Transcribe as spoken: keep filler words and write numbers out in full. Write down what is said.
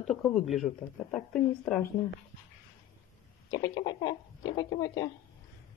Только выгляжу так, а так-то не страшно. Типа-типа-тя, типа-типа-тя.